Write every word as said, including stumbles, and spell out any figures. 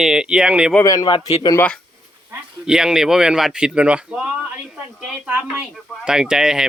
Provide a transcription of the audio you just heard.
เอียงนี่บ่แม่นวัดผิดแม่นบ่ เอียงนี่บ่แม่นวัดผิดแม่นบ่ บ่อันนี้ตั้งใจตามไหม ตั้งใจให้